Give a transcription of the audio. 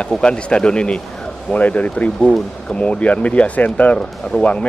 Lakukan di stadion ini, mulai dari tribun, kemudian media center, ruang.